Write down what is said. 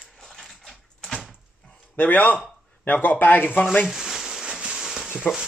There we are. Now I've got a bag in front of me to put.